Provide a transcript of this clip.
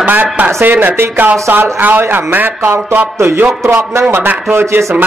បាទបសេនតិកោសលឲ្យអាមាត្យកងទ័ពទៅយកទ្រព្យនឹងមកដាក់ធ្វើជាសម្បត្តិ។